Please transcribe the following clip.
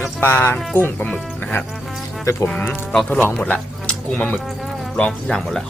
ปลากุ้งปลาหมึกนะฮะ แต่ผมลองทดลองหมดละกุ้งปลาหมึก ลองทุกอย่างหมดละ